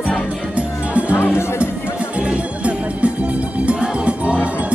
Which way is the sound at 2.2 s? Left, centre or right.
Right.